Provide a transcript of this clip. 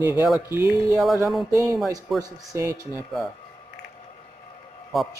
Manivela aqui, ela já não tem mais força suficiente, né, pra